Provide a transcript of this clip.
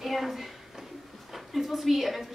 And it's supposed to be events.